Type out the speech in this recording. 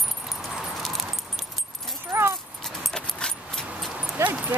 Finish her off. Good girl.